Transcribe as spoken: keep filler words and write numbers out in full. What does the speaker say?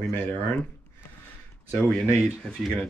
We made our own. So all you need if you're going to